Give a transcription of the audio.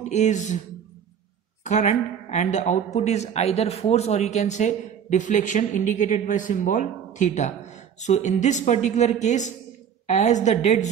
Is current and the output is either force or you can say deflection, indicated by symbol theta. So in this particular case, as the dead